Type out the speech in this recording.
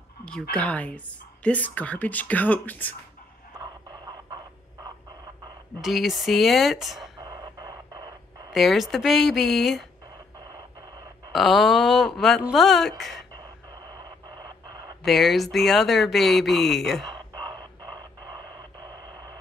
You guys, this garbage goat. Do you see it? There's the baby. Oh, but look. There's the other baby.